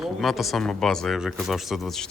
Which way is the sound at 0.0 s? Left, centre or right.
Centre.